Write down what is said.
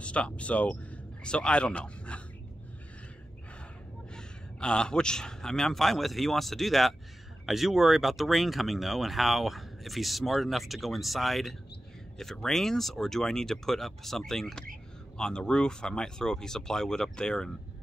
Stump. So I don't know. Which, I mean, I'm fine with if he wants to do that. I do worry about the rain coming though, and how, if he's smart enough to go inside if it rains, or do I need to put up something on the roof? I might throw a piece of plywood up there and